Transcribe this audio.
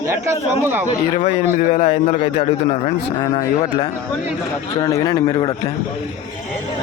28,500కి అయితే అడుగుతున్నారు ఫ్రెండ్స్. ఆయన ఇవ్వట్లే. చూడండి, వినండి మీరు కూడా అట్లే.